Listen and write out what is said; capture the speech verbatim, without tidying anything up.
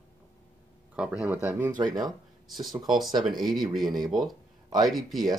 Comprehend what that means right now. System call seven eighty re-enabled. I D P